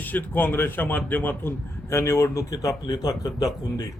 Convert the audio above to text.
निश्चित काँग्रेसच्या माध्यमातून या निवडणुकीत आपली ताकद दाखवून देईल.